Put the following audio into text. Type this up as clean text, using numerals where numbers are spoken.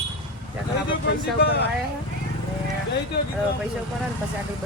ત્યાં આપણે પૈસા ઉપર આવ્યા છે ને હવે પૈસા ઉપર આવે ને પછી આગળ.